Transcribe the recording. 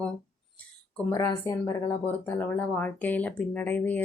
கும்பராசி அன்பர்களை பொறுத்தளவில் வாழ்க்கையில் பின்னடைவு.